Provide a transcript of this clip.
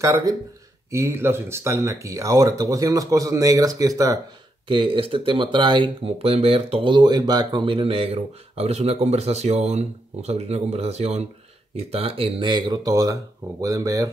Descarguen y los instalen aquí. Ahora te voy a enseñar unas cosas negras que este tema trae. Como pueden ver, todo el background viene negro. Abres una conversación, vamos a abrir una conversación y está en negro toda, como pueden ver.